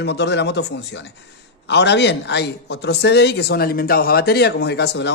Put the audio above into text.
El motor de la moto funcione. Ahora bien, hay otros CDI que son alimentados a batería, como es el caso de la